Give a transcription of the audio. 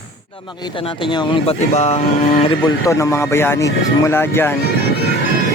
Makita natin yung iba't ibang rebulto ng mga bayani. Simula dyan.